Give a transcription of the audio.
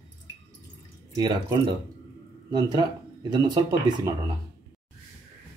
ನೀರು ಹಾಕ್ಕೊಂಡು ನಂತರ ಇದನ್ನು ಸ್ವಲ್ಪ ಬಿಸಿ ಮಾಡೋಣ.